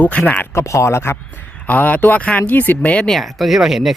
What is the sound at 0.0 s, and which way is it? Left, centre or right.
Speech, centre.